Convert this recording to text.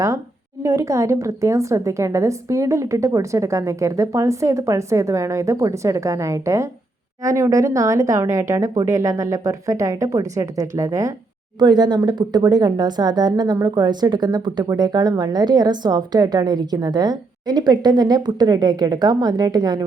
പിന്നെ ഒരു കാര്യം പ്രത്യേകം ശ്രദ്ധിക്കേണ്ടത്, സ്പീഡിലിട്ടിട്ട് പൊടിച്ചെടുക്കാൻ നിൽക്കരുത്. പൾസ് ചെയ്ത് പൾസ് ചെയ്ത് വേണം ഇത് പൊടിച്ചെടുക്കാനായിട്ട്. ഞാനിവിടെ ഒരു 4 തവണയായിട്ടാണ് പൊടിയെല്ലാം നല്ല പെർഫെക്റ്റ് ആയിട്ട് പൊടിച്ചെടുത്തിട്ടുള്ളത്. ഇപ്പോൾ ഇതാ നമ്മുടെ പുട്ടുപൊടി കണ്ടോ? സാധാരണ നമ്മൾ കുഴച്ചെടുക്കുന്ന പുട്ടുപൊടിയേക്കാളും വളരെയേറെ സോഫ്റ്റ് ആയിട്ടാണ് ഇരിക്കുന്നത്. ഇനി പെട്ടെന്ന് തന്നെ പുട്ട് റെഡിയാക്കി എടുക്കാം. അതിനായിട്ട് ഞാൻ